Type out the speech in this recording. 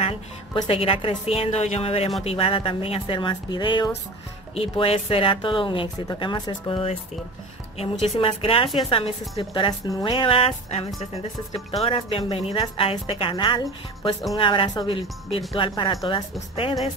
Pues seguirá creciendo, yo me veré motivada también a hacer más videos y pues será todo un éxito. ¿Qué más les puedo decir? Muchísimas gracias a mis suscriptoras nuevas, a mis recientes suscriptoras, bienvenidas a este canal. Pues un abrazo virtual para todas ustedes.